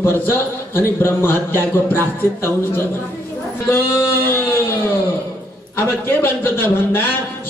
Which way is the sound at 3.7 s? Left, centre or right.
Left.